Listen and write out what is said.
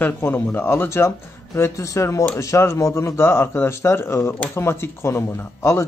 Konumunu alacağım. Reducer şarj modunu da arkadaşlar otomatik konumuna alacağım.